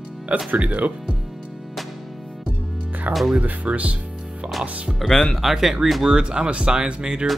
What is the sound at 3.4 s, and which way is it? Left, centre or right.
Speech, right.